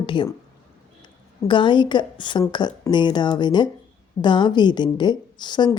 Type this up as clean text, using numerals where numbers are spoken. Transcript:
ഗായകസംഘനേതാവിന് ദാവീദിന്റെ.